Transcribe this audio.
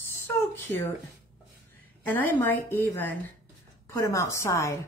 So cute. And I might even put them outside.